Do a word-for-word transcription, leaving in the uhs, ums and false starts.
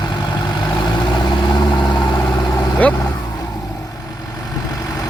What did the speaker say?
ฮึบ